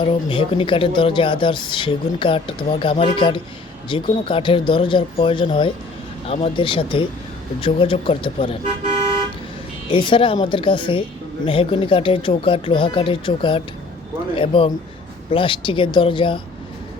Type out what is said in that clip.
Mahogany কাঠের দরজা, others সেগুন কাঠ অথবা গামারি কাঠ, যে কোনো কাঠের দরজার প্রয়োজন হয় আমাদের সাথে যোগাযোগ করতে পারেন। এছাড়া আমাদের কাছে মেহগনি কাঠের চৌকাঠ, লোহা কাঠের চৌকাঠ এবং প্লাস্টিকের দরজা।